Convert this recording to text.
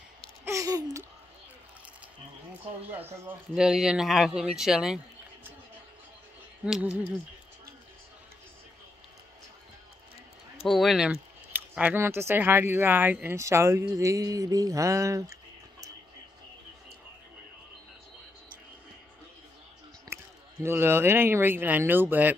I'm gonna call you back, cuz. Lily's in the house with me chilling. Who winning? I just want to say hi to you guys and show you these because new little, it ain't really even that new, but.